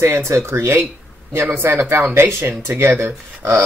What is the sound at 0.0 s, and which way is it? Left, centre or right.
Speech, right.